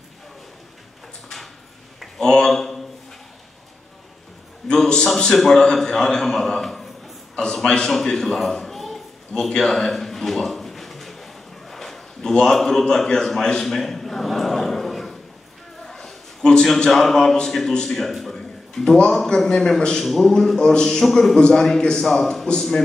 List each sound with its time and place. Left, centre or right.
1.3 s a sound: centre
4.6 s a man's voice: centre
9.5 s a sound: centre
16.6 s a man's voice: centre
21.0 s a man's voice: centre
21.4 s a man's voice: centre